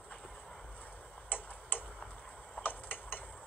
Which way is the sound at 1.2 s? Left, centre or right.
Left.